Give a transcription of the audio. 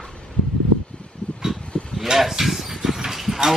Yes. How